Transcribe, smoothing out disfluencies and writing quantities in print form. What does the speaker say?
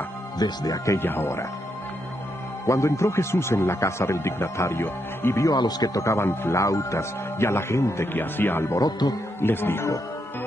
Desde aquella hora. Cuando entró Jesús en la casa del dignatario y vio a los que tocaban flautas y a la gente que hacía alboroto, les dijo: